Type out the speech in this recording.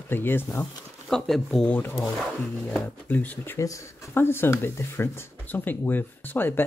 Couple of years now. Got a bit bored of the blue switches. I fancy something a bit different, something with slightly better.